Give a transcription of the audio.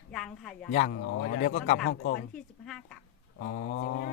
ยังค่ะยัง ยังอ๋อเดี๋ยวก็กลับฮ่องกง วันที่15กลับ อ๋อ